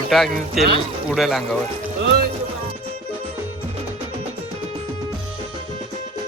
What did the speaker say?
टाक, तेल उडेल अंगावर.